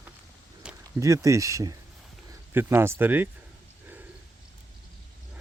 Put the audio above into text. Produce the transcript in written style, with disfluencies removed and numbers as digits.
2015 рік.